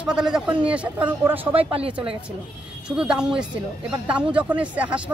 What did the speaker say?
হাসপাতালে যখন নিয়ে এসে তখন ওরা সবাই পালিয়ে চলে গেছিলো, শুধু দামু এসেছিলো। এবার দামু যখন এসছে হাসপাতাল।